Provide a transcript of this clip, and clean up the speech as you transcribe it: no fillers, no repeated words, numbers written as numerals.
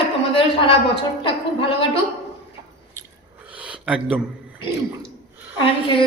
তোমাদের সারা বছরটা খুব ভালো কাটুক। একদম। আর আমি খেয়ে।